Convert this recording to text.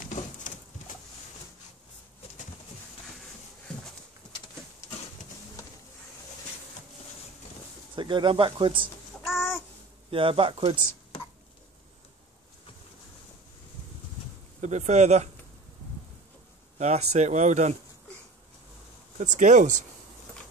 So go down backwards. Yeah, backwards. A bit further. That's it, well done. Good skills.